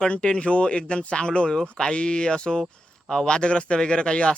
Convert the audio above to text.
Content ह्यो एकदम चांगलो ह्यो, काही असो वादग्रस्त वगैरे काही.